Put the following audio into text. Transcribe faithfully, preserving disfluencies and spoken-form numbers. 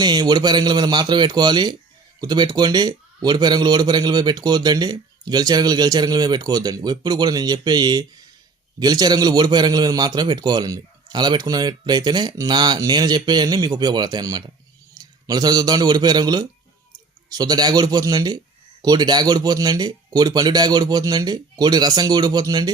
ఓడిపోయే రంగుల మీద మాత్రమే పెట్టుకోవాలి, గుర్తుపెట్టుకోండి. ఓడిపోయే రంగులు ఓడిపోయే రంగుల మీద పెట్టుకోవద్దండి, గెలిచే రంగులు గెలిచే రంగుల మీద పెట్టుకోవద్దండి. ఎప్పుడు కూడా నేను చెప్పేవి గెలిచే రంగులు ఓడిపోయే రంగుల మీద మాత్రమే పెట్టుకోవాలండి. అలా పెట్టుకున్నప్పుడైతేనే నా నేను చెప్పేవన్నీ మీకు ఉపయోగపడతాయి అన్నమాట. మళ్ళీ చూద్దామండి. ఓడిపోయే రంగులు శుద్ధ డ్యాగ్ ఓడిపోతుందండి, కోడి డ్యాగ్ ఓడిపోతుందండి, కోడి పండు డ్యాగ్ ఓడిపోతుందండి, కోడి రసంగా ఓడిపోతుందండి.